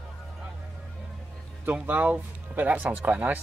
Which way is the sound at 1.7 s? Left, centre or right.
Centre.